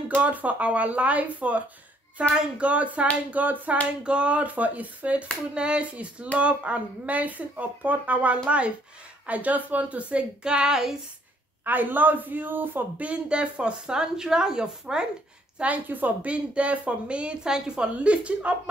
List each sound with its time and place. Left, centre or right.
0.2 s speech: right
4.0 s speech: right
11.6 s speech: right
13.0 s speech: right
15.6 s speech: right